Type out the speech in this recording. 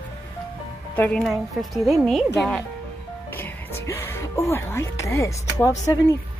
$39.50. They made that. Give it to you. Oh, I like this. $12.75.